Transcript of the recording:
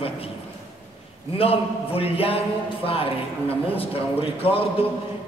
Non vogliamo fare una mostra, un ricordo.